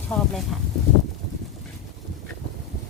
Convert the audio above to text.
ชอบเลยค่ะ